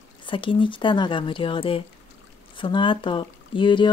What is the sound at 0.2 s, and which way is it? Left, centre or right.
Speech, left.